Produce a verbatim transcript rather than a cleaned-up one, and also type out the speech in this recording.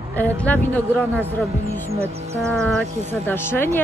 Dla winogrona zrobiliśmy takie zadaszenie.